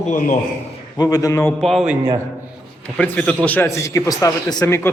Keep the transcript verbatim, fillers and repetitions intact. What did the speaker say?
Зроблено, виведено опалення. В принципі, тут лишається тільки поставити самі.